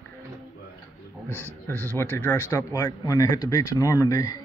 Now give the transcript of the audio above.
This is what they dressed up like when they hit the beach in Normandy.